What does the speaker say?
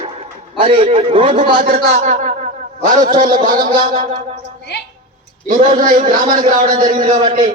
మరి రోడ్డు భద్రత వారోత్సవంలో భాగంగా ఈ రోజున ఈ గ్రామానికి రావడం జరిగింది కాబట్టి.